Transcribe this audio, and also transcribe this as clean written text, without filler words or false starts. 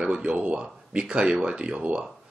말고 여호와, 미카 예호 할 때 여호와.